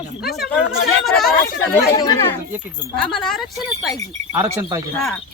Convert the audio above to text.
एक एक जण. आम्हाला आरक्षणच पाहिजे. आरक्षण पाहिजे. हा.